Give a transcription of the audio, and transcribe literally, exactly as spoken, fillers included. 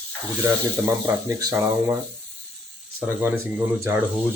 ગુજરાતની તમામ પ્રાથમિક શાળાઓમાં સરગવાની સિંગોનું ઝાડ હોવું.